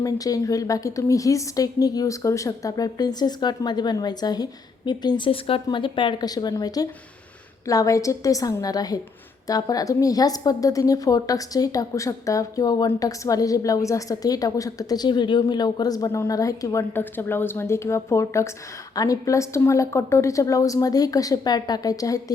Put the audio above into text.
Change होईल. बाकी तुम्ही हीच टेक्निक यूज करू शकता. आपल्याला प्रिन्सेस कटमध्ये बनवायचं आहे. मी प्रिन्सेस कटमध्ये पॅड कसे बनवायचे लावायचे ते सांगणार आहेत. तर तुम्ही ह्याच पद्धतीने 4 टक्सचेही टाकू शकता किंवा 1 टक्सवाले जे ब्लाऊज असतात तेही टाकू शकता. त्याचे व्हिडिओ मी लवकरच बनवणार आहे की 1 टक्सच्या ब्लाऊजमध्ये किंवा 4 टक्स आणि प्लस तुम्हाला कटोरीच्या ब्लाऊजमध्येही कसे पॅड टाकायचे आहेत ते.